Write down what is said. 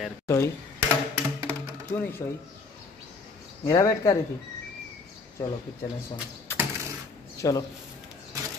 सोई क्यों नहीं सोई? मेरा वेट कर रही थी। चलो फिर चलें सोने, चलो।